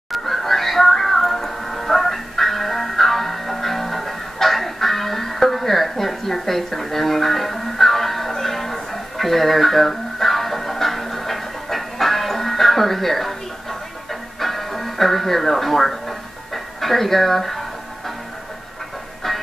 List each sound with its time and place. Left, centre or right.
0.1 s music: centre
19.2 s music: centre